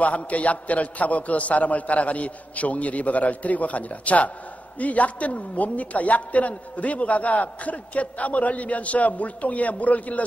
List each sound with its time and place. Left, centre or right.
0.0 s a woman's voice: left